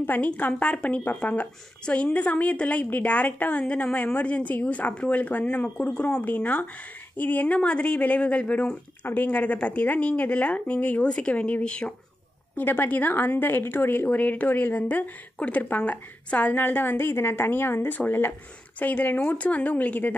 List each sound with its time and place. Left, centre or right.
0.0 s a woman's voice: left
9.0 s a woman's voice: left
12.5 s speech: left
14.1 s speech: left
16.5 s speech: left